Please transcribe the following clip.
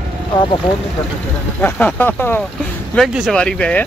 आप अफोर्ड नहीं कर सकते। महंगी सवारी पे है।